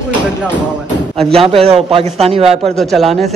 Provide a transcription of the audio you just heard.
Full गंदा हुआ हुआ है। अब यहाँ पे तो पाकिस्तानी वाइपर तो चलाने से।